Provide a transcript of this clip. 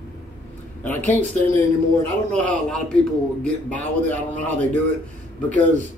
And I can't stand it anymore. And I don't know how a lot of people get by with it. I don't know how they do it, because